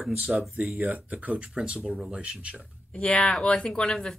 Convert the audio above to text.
Of the coach-principal relationship. Yeah, well, I think one of the